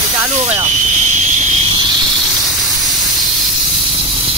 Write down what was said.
चालू हो गया।